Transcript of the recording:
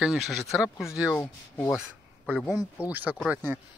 Конечно же, царапку сделал. У вас по-любому получится аккуратнее.